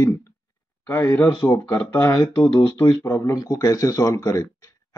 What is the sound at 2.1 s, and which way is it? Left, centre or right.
Speech, left.